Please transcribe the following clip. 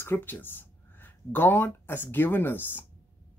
Scriptures. God has given us.